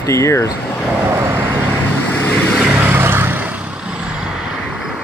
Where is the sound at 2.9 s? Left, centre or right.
Right.